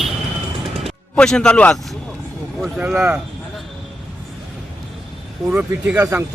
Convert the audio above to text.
उपोषण चालू आज. उपोषणाला पूर्वपीठिका सांगतो.